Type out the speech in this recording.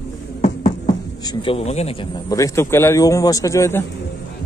Shumka bo'lmagan ekan. Bu рихтовка lar yo'qmi boshqa joyda?